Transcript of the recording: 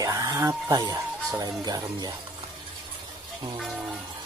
Apa ya selain garam ya?